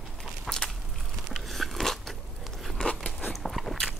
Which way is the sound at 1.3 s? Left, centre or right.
Centre.